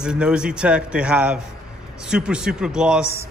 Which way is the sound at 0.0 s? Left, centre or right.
Centre.